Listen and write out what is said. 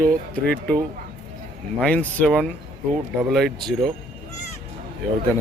3297288 0. ఎవరికైనా.